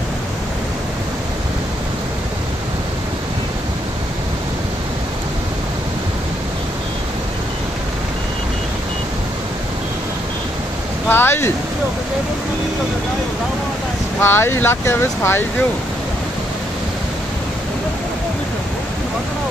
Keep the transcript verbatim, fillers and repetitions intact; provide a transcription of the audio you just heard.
भाई भाई लाके बस भाई क्यों?